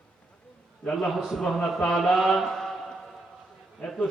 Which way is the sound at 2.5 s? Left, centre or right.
Left.